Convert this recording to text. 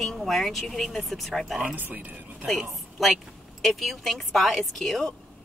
Why aren't you hitting the subscribe button? Honestly, dude, what the hell? Please. Like, if you think Spot is cute,